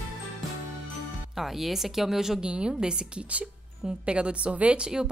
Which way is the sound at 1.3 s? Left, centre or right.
Centre.